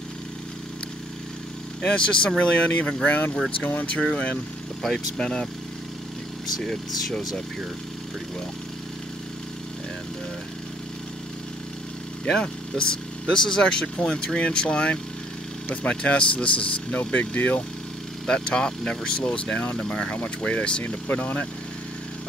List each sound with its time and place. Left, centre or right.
1.8 s speech: left
3.8 s speech: left
6.6 s speech: centre
12.3 s speech: centre; by 17.6 s left
18.2 s speech: left
21.2 s speech: left